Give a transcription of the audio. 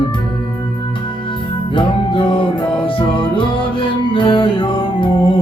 병들어 쓰러진 내 영혼.